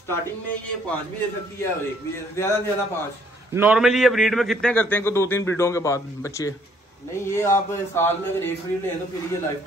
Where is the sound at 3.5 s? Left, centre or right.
Centre.